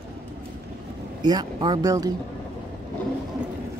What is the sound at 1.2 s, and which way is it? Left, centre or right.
Speech, centre.